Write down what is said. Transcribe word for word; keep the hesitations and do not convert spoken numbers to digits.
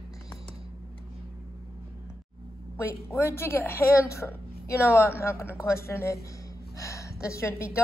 Wait, where'd you get hands from? You know what, I'm not gonna question it. This should be done.